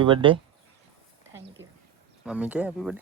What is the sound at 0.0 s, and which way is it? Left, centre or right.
Speech, centre.